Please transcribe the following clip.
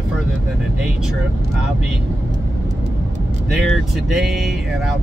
Further than a day trip. I'll be there today and I'll